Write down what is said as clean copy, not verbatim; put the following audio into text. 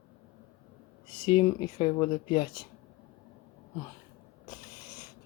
7 і хай буде 5. О.